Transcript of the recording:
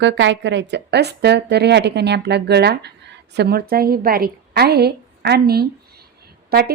काय करायचं असतं, तर ह्या ठिकाणी आपला गळा समोरचाही बारीक आहे आणि पाठी.